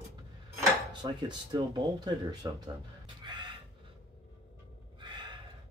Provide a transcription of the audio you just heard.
It's like it's still bolted or something.